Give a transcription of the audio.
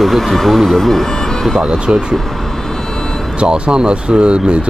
有个几公里的路，就打个车去。早上呢是每周。